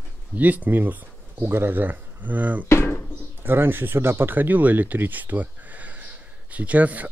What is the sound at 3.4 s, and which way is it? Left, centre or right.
Speech, right.